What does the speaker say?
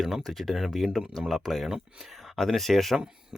തിരിച്ചിട്ടതിന് വീണ്ടും നമ്മൾ അപ്ലൈ ചെയ്യണം. അതിനുശേഷം.